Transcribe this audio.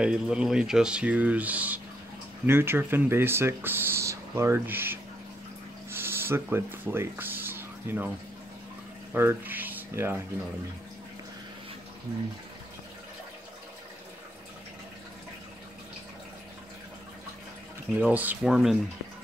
I literally just use Nutrafin Basics large cichlid flakes, you know, large, yeah, you know what I mean. And they all swarm in.